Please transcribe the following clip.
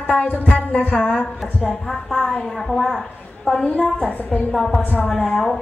ใต้ทุกท่านนะคะแสดงภาคใต้นะคะเพราะว่าตอนนี้นอกจากจะเป็นนปชแล้ว